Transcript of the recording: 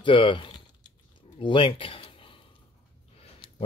The link.